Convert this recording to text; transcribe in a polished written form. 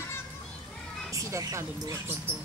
Isi data dulu apo tu.